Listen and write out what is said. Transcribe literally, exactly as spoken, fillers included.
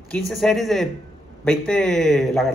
quince series de veinte lagartijas.